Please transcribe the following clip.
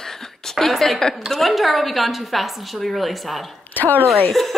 I was like, the one jar will be gone too fast and she'll be really sad. Totally.